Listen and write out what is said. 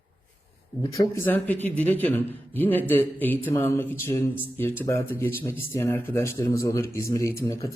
Bu çok güzel. Peki Dilek Hanım, yine de eğitim almak için irtibata geçmek isteyen arkadaşlarımız olur. İzmir eğitimine